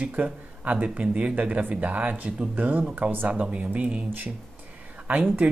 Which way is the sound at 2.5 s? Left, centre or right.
Right.